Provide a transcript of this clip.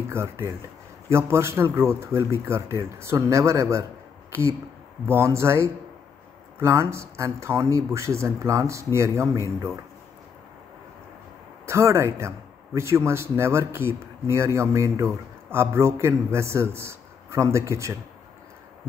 Curtailed. Your personal growth will be curtailed. So never ever keep bonsai plants and thorny bushes and plants near your main door. Third item which you must never keep near your main door are broken vessels from the kitchen.